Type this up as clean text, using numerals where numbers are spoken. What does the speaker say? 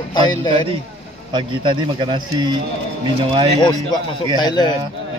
Thailand. Pagi tadi makan nasi, minum air. Oh, sebab masuk Thailand.